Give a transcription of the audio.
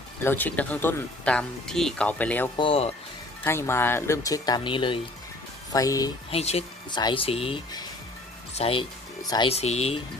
เราเช็คดังข้างต้นตามที่กล่าวไปแล้วก็ให้มาเริ่มเช็คตามนี้เลย ไฟให้เช็คสายสี